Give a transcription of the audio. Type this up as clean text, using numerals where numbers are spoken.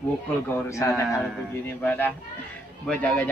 Pukul gua urusannya kalau begini pada. Gua jaga.